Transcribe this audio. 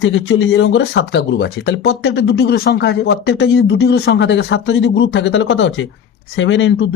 থেকে 40, এরকম করে 7টা গ্রুপ আছে। তাহলে প্রত্যেকটা দুটি করে সংখ্যা আছে। প্রত্যেকটা যদি দুটি করে সংখ্যা থাকে, 7টা যদি গ্রুপ থাকে, তাহলে কত হচ্ছে? 7 ইন্টু।